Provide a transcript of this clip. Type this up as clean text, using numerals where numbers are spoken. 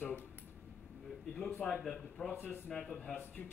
So it looks like that the process method has two